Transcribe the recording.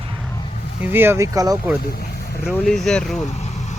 ఇవి అవి కలవకూడదు. Rule is a rule.